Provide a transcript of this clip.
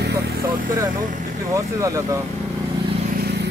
South Korea न्हू, कितली वर्सां जाली आतां.